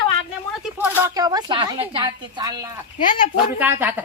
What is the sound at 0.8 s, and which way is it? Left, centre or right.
A woman's voice, centre.